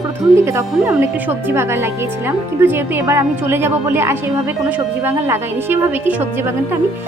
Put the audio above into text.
প্রথম দিকে তখন আমরা একটু সবজি বাগান লাগিয়েছিলাম, কিন্তু যেহেতু এবার আমি চলে যাব বলে আর সেভাবে কোনো সবজি বাগান লাগাইনি, সেভাবে কি সবজি বাগানটা আমি